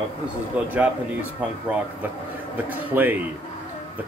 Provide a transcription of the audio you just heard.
This is the Japanese punk rock, the Clay. The